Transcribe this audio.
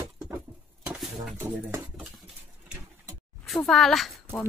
出发了，我们。